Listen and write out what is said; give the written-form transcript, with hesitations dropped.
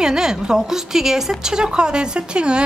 우선 어쿠스틱에 최적화된 세팅을.